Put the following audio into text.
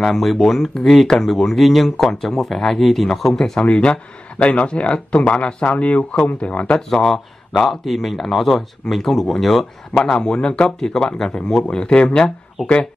Là 14 GB, cần 14 GB nhưng còn trống 1,2 GB thì nó không thể sao lưu nhá. Đây nó sẽ thông báo là sao lưu không thể hoàn tất do đó thì mình đã nói rồi, mình không đủ bộ nhớ. Bạn nào muốn nâng cấp thì các bạn cần phải mua bộ nhớ thêm nhé. Ok.